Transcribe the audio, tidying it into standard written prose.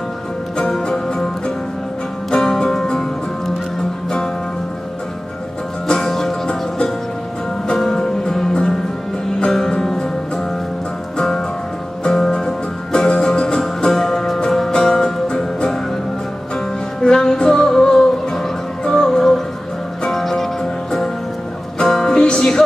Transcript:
人讲你是。